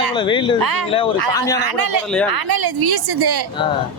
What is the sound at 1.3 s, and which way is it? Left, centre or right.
Speech, centre.